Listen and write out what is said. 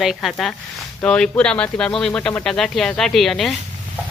રાખ્યા હતા. તો એ પૂરામાંથી મારી મમ્મી મોટા મોટા ગાંઠિયા કાઢી અને.